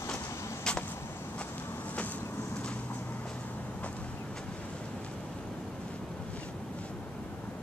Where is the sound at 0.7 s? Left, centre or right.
Centre.